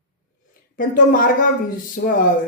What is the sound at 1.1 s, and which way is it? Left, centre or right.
Speech, left.